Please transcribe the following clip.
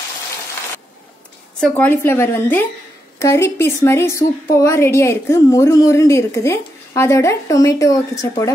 So cauliflower வந்து கறி piece மாதிரி சூப்பராக ரெடி ஆயிருக்கு, மொறு மொறுன்னு இருக்குது. அதோட டொமேட்டோ கிச்சப்போட.